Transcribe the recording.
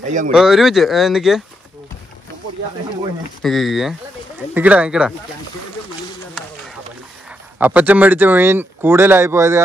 ഒരുമിച്ച് നിക്കേ, നിക്കടാ നിക്കടാ. അപ്പച്ചൻ മേടിച്ച മീൻ കൂടുതലായി പോയത്.